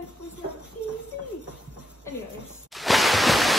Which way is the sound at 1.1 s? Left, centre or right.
Right.